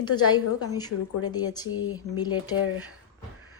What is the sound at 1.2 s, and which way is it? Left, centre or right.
A woman's voice, centre.